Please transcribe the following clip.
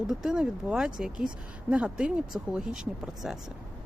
У дитини відбуваються якісь негативні психологічні процеси.